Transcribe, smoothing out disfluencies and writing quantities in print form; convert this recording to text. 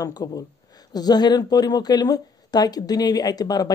قبوٗل۔ ظٲہرن پوٚر یِمو کلمہٕ تاکہِ دُنیٲوی اعتبار۔